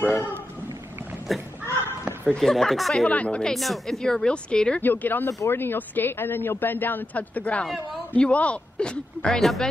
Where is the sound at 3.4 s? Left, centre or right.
Centre.